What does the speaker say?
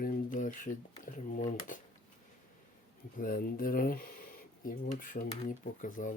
Далі ремонт блендера. І от що мені показало.